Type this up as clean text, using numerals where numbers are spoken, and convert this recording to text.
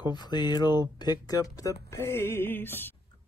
Hopefully it'll pick up the pace.